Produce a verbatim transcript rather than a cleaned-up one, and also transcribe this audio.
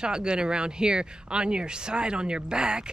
Shotgun around here on your side, on your back.